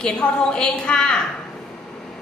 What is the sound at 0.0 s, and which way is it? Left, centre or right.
A woman's voice, centre.